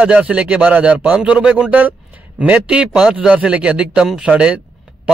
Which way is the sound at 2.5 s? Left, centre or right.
Centre.